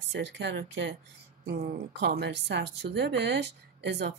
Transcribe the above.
سرکه رو که کامل سرد شده بهش اضافه.